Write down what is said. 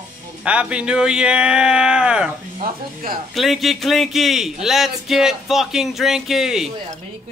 Happy New Year! あ、そっか。 Clinky clinky! Let's get fucking drinky! そうや、メリク。